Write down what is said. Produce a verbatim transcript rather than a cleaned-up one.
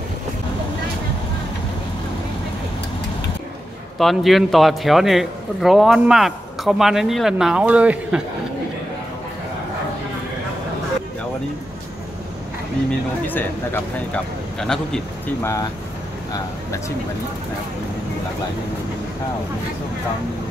ตอนยืนต่อแถวนี่ร้อนมากเข้ามาในนี้ละหนาวเลย เดี๋ยววันนี้ มีเมนูพิเศษนะครับให้กับนักธุรกิจที่มา matching วันนี้นะครับมีเมนูหลากหลายเมนูมีข้าวมีส้มตำมี